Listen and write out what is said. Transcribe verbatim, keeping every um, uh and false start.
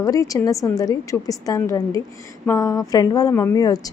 ఎవరి చిన్న సుందరి చూపిస్తాను రండి. మా ఫ్రెండ్ వాళ్ళ మమ్మీ వచ్చారు.